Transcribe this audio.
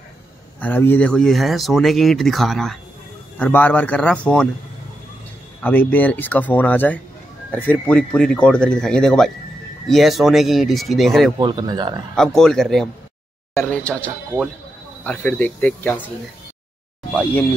और अब ये देखो, ये है सोने की ईंट दिखा रहा है और बार बार कर रहा फ़ोन। अब एक बार इसका फ़ोन आ जाए और फिर पूरी पूरी रिकॉर्ड करके दिखाएंगे। देखो भाई, ये है सोने की ईंट इसकी, देख रहे हो। कॉल करने जा रहे हैं। अब कॉल कर रहे हैं हम, कर रहे हैं चाचा कॉल, और फिर देखते हैं क्या सीन है। भाई ये।